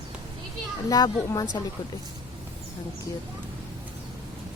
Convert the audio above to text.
Labo man sa likod eh. Ang cute.